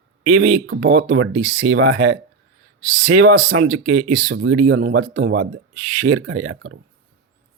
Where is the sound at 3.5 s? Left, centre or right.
Right.